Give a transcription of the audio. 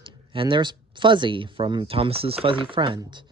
And there's Fuzzy from Thomas's Fuzzy Friend.